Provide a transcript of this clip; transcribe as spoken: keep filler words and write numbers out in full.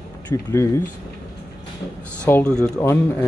Two blues, soldered it on.